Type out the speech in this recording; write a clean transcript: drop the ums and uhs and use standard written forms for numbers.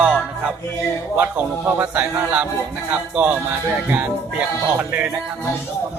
นะครับ วัดของหลวงพ่อพระสายพระอารามหลวงนะครับ ก็มาด้วยอาการเปียกปอนเลยนะครับ